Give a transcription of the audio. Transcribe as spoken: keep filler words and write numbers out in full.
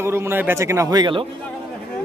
গরু মনে হয় বেচা কেনা হয়ে গেল।